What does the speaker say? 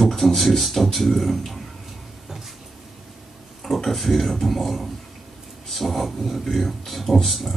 Tog den sista turen klockan 4 på morgonen så hade det begynt att snöa.